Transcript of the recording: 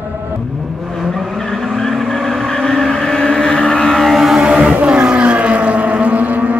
(no speech)